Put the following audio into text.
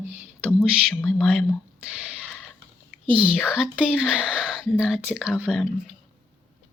Тому що ми маємо їхати на цікаве.